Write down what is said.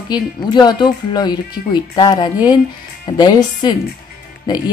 우려도 불러일으키고 있다라는 넬슨.